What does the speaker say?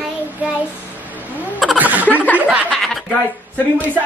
Hi guys. Guys, sabi mo isa.